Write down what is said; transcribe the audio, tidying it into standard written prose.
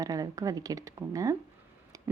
வர அளவுக்கு வதக்கி எடுத்துக்கோங்க.